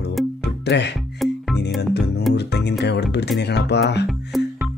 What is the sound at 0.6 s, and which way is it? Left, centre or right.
Speech, left.